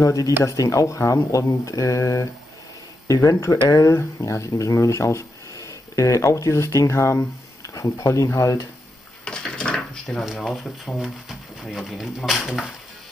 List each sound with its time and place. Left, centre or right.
0.0 s speech: left
3.3 s speech: left
9.2 s drawer open or close: centre
10.2 s speech: centre